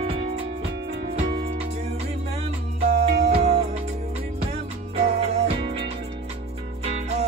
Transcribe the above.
To remember, to remember.